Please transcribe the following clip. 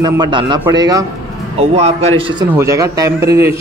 Number डालना पड़ेगा और वो आपका रजिस्ट्रेशन हो जाएगा, टेम्परेरी।